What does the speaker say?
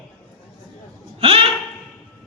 Han.